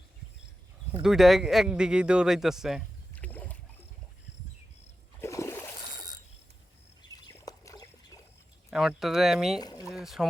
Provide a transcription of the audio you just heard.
দুইটা একদিকেই দৌড়াইতেছে। আমারটারে আমি।